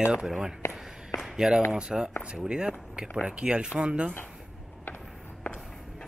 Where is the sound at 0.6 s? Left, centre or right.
Left.